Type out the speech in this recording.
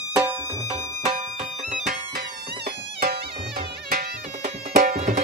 (no speech)